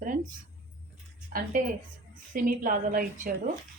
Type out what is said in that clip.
Friends. అంటే semi ప్లాజాలా ఇచ్చాడు.